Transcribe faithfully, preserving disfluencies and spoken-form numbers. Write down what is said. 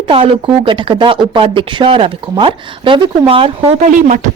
ತಾಲೂಕು ಘಟಕದ ಉಪಾಧ್ಯಕ್ಷ ರವಿಕುಮಾರ್ ರವಿಕುಮಾರ್ ಹೋಬಳಿ ಮಟ್ಟದ.